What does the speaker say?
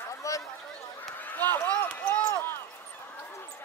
3分。哇哇哇！